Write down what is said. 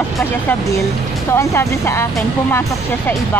Pa siya sa bill. So, ang sabi sa akin, pumasok siya sa iba.